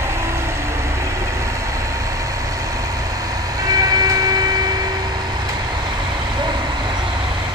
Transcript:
(no speech)